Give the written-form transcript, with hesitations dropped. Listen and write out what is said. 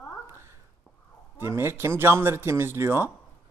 Demir, kim camları temizliyor?